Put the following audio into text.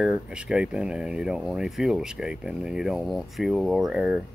Escaping, and you don't want any fuel escaping, and you don't want fuel or air.